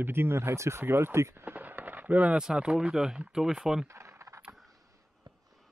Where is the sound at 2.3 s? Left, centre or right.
Centre.